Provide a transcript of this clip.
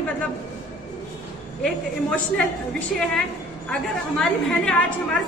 मतलब एक इमोशनल विषय है। अगर हमारी बहनें आज हमारे